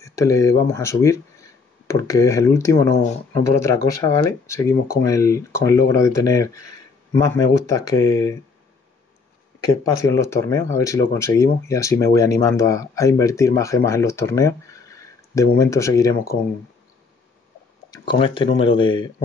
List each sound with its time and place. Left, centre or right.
0.0 s speech: centre
9.6 s speech: centre
17.9 s speech: centre